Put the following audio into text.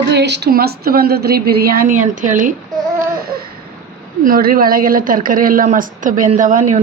ಅದು ಎಷ್ಟು ಮಸ್ತ್ ಬಂದದ್ರಿ ಬಿರಿಯಾನಿ ಅಂಥೇಳಿ. ನೋಡ್ರಿ, ಒಳಗೆಲ್ಲ ತರಕಾರಿ ಎಲ್ಲ ಮಸ್ತ್ ಬೆಂದವ ನೀವು.